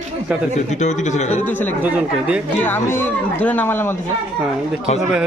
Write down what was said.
কাদেরকে? দুটো ছেলে। দুটো ছেলেকে। দুজনকে দিয়ে? দিয়ে আমি ধরে নামালাম ওদেরকে। হ্যাঁ, দিয়ে কীভাবে?